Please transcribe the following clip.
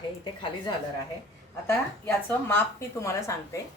हे इथे खाली झालर आहे. आता याचं माप मी तुम्हाला सांगते.